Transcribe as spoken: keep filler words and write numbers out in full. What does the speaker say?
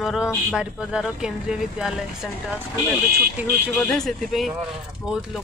ଆମର ବାରିପଦାର କେନ୍ଦ୍ରୀୟ ବିଦ୍ୟାଳୟ ସେଣ୍ଟ୍ରାଲ ସ୍କୁଲ ଏବେ ଛୁଟି ହେଉଛି ବୋଧେ, ସେଥିପାଇଁ ବହୁତ ଲୋକ।